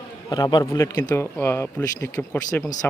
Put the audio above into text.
Rubber bullet কিন্তু police নিক্ষেপ করছে এবং।